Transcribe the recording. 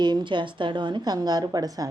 ఏం చేస్తాడో అని కంగారు పడసాగాడు.